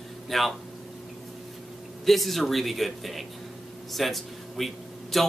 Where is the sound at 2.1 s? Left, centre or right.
Centre.